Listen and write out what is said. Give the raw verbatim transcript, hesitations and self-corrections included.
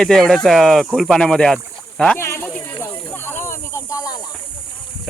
इथे एवढ्याच अं, खोल पाण्यामध्ये आत हा.